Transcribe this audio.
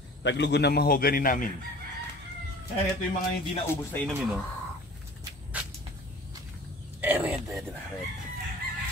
Taglugon na mahogany namin. Ayan, ito yung mga hindi naubos na inumin, oh. Eh, red, red na, red.